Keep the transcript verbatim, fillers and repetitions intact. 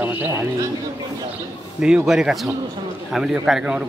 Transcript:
चाहिँ हामीले यो गरेका छौँ। हामीले यो कार्यक्रमहरू।